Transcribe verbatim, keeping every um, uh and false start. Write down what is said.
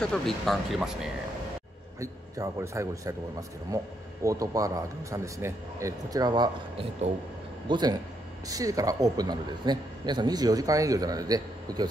じゃあちょっと一旦切りますね。はい、じゃあこれ最後にしたいと思いますけども、オートパーラー上さんですね。えー、こちらは、えーと、午前しちじからオープンなのでですね、皆さんにじゅうよじかん営業じゃないので、お気をつ